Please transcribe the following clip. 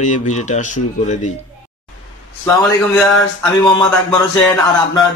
ভিডিওটা শুরু করে দিই। আসসালামু আলাইকুম ভিউয়ার্স, আমি মোহাম্মদ আকবর হোসেন আর আপনারা।